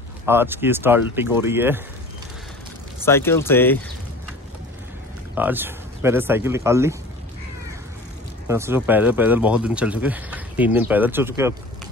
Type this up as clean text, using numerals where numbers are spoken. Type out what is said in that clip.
आज की स्टार्टिंग हो रही है साइकिल से। आज मैंने साइकिल निकाल ली। मैं सोचा पैदल पैदल बहुत दिन चल चुके, 3 दिन पैदल चल चुके, अब।